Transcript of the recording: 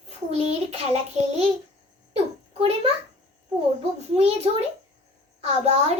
ফুলের খেলা খেলে টুপ করে মা পড়বো ভুঁয়ে ঝরে, আবার।